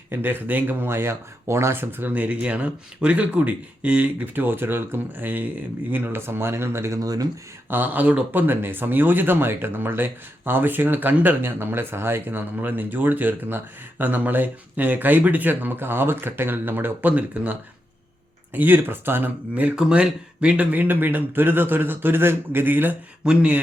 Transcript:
എന്റെ ഹൃദയംഗമമായ ഓണാശംസകൾ നേരുകയാണ്. ഒരിക്കൽ കൂടി ഈ ഗിഫ്റ്റ് വൗച്ചറുകൾക്കും ഇങ്ങനെയുള്ള സമ്മാനങ്ങൾ നൽകുന്നതിനും അതോടൊപ്പം തന്നെ സംയോജിതമായിട്ട് നമ്മളുടെ ആവശ്യങ്ങൾ കണ്ടറിഞ്ഞ് നമ്മളെ സഹായിക്കുന്ന, നമ്മളെ നെഞ്ചോട് ചേർക്കുന്ന, നമ്മളെ കൈപിടിച്ച് നമുക്ക് ആപത്ഘട്ടങ്ങളിൽ നമ്മുടെ ഒപ്പം നിൽക്കുന്ന ഈ ഒരു പ്രസ്ഥാനം മേൽക്കുമേൽ വീണ്ടും വീണ്ടും വീണ്ടും ത്വരിത ത്വരിത ത്വരിത ഗതിയിൽ മുന്നേറി.